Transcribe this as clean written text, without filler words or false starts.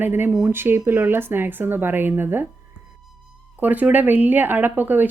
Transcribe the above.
ഇതിനെ മൂൺ ഷേപ്പിലുള്ള സ്നാക്സ് എന്ന് പറയുന്നത്. കുറച്ചുകൂടെ വലിയ അടപ്പൊക്കെ.